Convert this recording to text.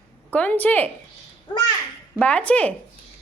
કોણ છે? બા છે.